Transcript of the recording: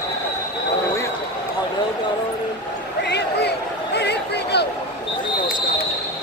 Hardell got on him. Ramos got on him.